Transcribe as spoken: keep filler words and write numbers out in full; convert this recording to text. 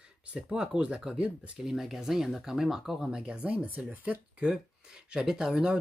C'est pas à cause de la COVID, parce que les magasins, il y en a quand même encore en magasin, mais c'est le fait que j'habite à une heure.